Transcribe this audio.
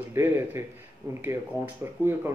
ले रहे थे उनके अकाउंट्स पर कोई।